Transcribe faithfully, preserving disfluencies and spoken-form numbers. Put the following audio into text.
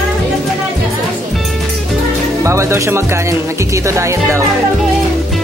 Bawal daw siya magkanin. Nagki-keto diet daw.